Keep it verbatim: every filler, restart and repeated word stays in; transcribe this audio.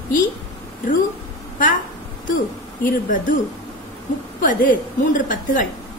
இ ரு ப து இருபது. முப்பது, மூன்று பத்துகள்.